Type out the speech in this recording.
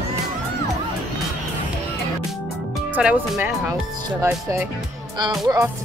So that was a madhouse, shall I say. We're off to